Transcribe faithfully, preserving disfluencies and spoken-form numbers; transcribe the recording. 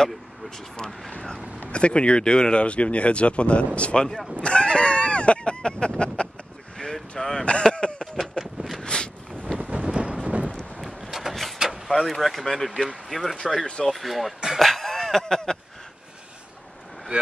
It, which is fun. I think when you were doing it, I was giving you a heads up on that. It's fun. Yeah. It's a good time. Highly recommended. Give, give it a try yourself if you want.